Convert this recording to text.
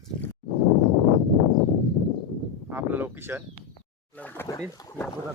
आपलं लोकेशन.